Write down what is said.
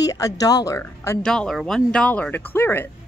A dollar, $1 to clear it.